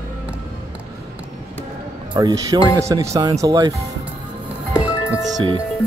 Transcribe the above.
Are you showing us any signs of life? Let's see.